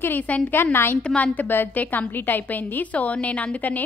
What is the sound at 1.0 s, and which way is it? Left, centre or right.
A woman's voice, centre.